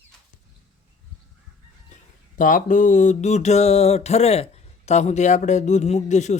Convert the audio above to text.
તો આપણું દૂધ ઠરે ત્યાં સુધી આપણે દૂધ મૂકી દઈશું.